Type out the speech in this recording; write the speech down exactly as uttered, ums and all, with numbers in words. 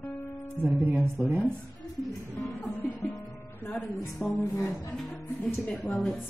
Is anybody gonna slow dance? Not in this vulnerable, intimate, well, it's.